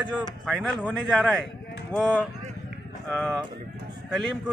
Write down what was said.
जो फाइनल होने जा रहा है वो कलीम।